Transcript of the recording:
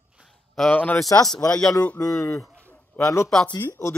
On a le sas, voilà, il y a voilà, l'autre partie.